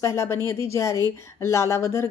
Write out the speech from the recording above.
પહેલા બની હતી, જ્યારે લાલાવદર.